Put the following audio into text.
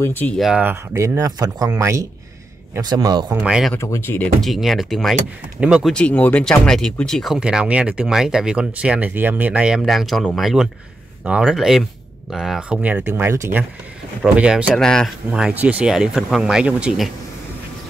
Quý anh chị đến phần khoang máy, em sẽ mở khoang máy ra cho quý anh chị để quý anh chị nghe được tiếng máy. Nếu mà quý anh chị ngồi bên trong này thì quý anh chị không thể nào nghe được tiếng máy, tại vì con xe này thì em hiện nay em đang cho nổ máy luôn, nó rất là êm, không nghe được tiếng máy của chị nhé. Rồi bây giờ em sẽ ra ngoài chia sẻ đến phần khoang máy cho quý chị này.